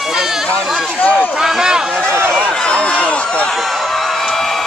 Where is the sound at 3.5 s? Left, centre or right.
Centre.